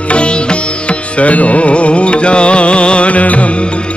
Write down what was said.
সরোজাননম।